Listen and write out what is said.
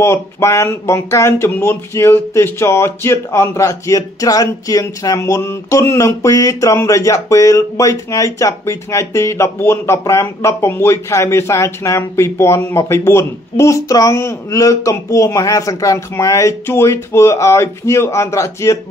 តបានបង្កើនចំនួនភ្ញៀវទេសចរជាតិអន្តរជាតិច្រើនជាងឆ្នាំមុនគុណនឹង2ត្រឹមរយៈពេល3ថ្ងៃចាប់ពីថ្ងៃទី14 15 16ខែមេសាឆ្នាំ2024។ ប៊ូស្ត្រង់លើកកម្ពស់មហាសង្ក្រាន្តខ្មែរជួយធ្វើឲ្យភ្ញៀវអន្តរជាតិ។